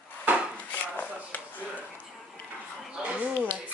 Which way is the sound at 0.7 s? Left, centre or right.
Left.